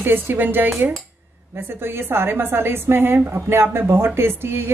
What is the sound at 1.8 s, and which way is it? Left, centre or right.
A woman's voice, right.